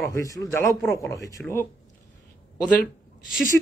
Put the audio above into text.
হয়েছিল, জ্বালাও পোড়াও করা হয়েছিল, ওদের সিসি।